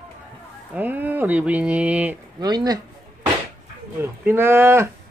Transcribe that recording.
아, 우리 빈이 여기 있네. 빈아.